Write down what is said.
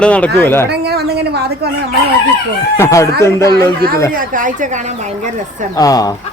നടക്കൂല്ലേ? ഇവിടെ ഇങ്ങനെ വന്നിങ്ങനെ വാതിക്ക് വന്ന് നമ്മളെ നോക്കിക്കോ. അടുത്ത് എന്താ ഉള്ളത്? ആ ഒരു കാഴ്ച കാണാൻ ഭയങ്കര രസമാണ്. ആ.